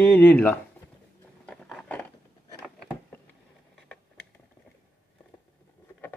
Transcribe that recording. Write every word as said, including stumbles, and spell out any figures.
Il est là.